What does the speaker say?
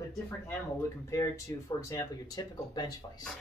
A different animal when compared to, for example, your typical bench vise.